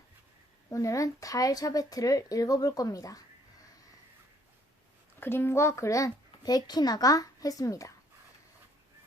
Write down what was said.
오늘은 달 샤베트를 읽어볼 겁니다. 그림과 글은 백희나가 했습니다.